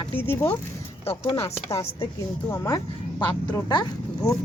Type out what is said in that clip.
মাটি দিব, তখন আস্তে আস্তে কিন্তু আমার পাত্রটা ভর্তি।